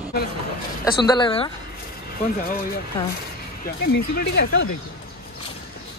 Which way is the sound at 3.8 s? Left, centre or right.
Left.